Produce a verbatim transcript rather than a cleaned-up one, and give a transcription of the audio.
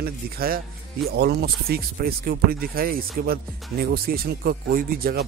मैंने दिखाया ये almost fix price के ऊपर ही दिखाया। इसके बाद नेगोशिएशन का कोई भी जगह।